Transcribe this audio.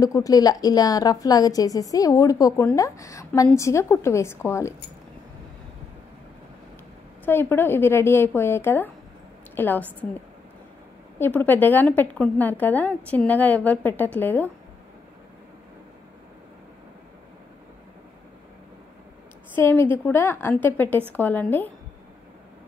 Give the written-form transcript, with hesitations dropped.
కుట్లు ఇలా ఇలా రఫ్ లాగా చేసేసి ఊడిపోకుండా మంచిగా కుట్లు వేసుకోవాలి. సో ఇప్పుడు ఇవి రెడీ అయిపోయాయి కదా, ఇలా వస్తుంది. ఇప్పుడు పెద్దగానే పెట్టుకుంటున్నారు కదా, చిన్నగా ఎవరు పెట్టట్లేదు. సేమ్ ఇది కూడా అంతే పెట్టేసుకోవాలండి.